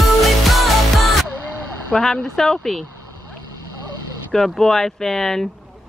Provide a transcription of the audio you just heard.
What happened to Sophie? Good boy, Finn.